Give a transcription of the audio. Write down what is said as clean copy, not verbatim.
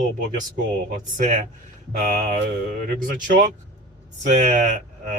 Обов'язкового. Це рюкзачок, це